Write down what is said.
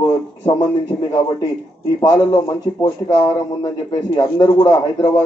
సంబంధించింది కాబట్టి ఈ పాలల్లో మంచి పౌష్టికాహారం ఉందని చెప్పేసి అందరూ కూడా హైదరాబాద్.